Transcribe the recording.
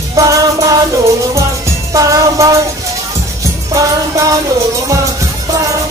Bam bam dolo man, bam bam, bam bam dolo man, bam.